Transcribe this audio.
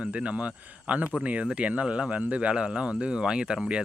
வந்து நம்ம அன்னபூர்ணி இருந்துட்டு என்னாலலாம் வந்து வேலையெல்லாம் வந்து வாங்கி தர முடியாது.